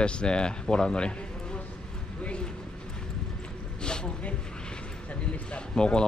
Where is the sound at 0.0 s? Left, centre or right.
Left.